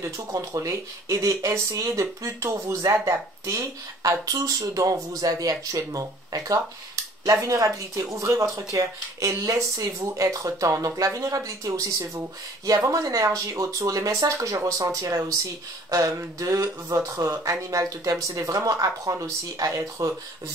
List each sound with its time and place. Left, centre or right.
0.6 s speech: right